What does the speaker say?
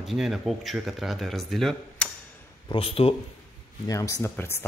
Диня и на колко човека трябва да я разделя. Просто нямам си на представа.